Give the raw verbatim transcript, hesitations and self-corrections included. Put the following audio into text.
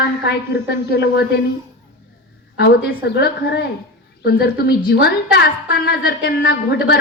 काय कीर्तन केलं व त्यांनी. अहो, ते सगळं खरं आहे, पण जर तुम्ही जिवंत असताना जर त्यांना घोटभर.